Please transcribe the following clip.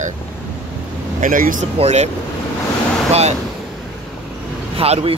I know you support it, but how do we